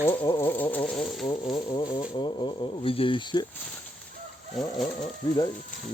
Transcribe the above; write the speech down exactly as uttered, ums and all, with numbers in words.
O, o, o, o, o, o, o, o, o, o, o, o, o, widzieliście? O, o, o, widać?